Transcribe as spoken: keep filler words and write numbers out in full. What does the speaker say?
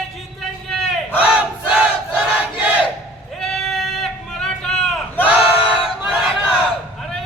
जीतेंगे हम सब लड़ेंगे. एक मराठा, लाख मराठा. अरे.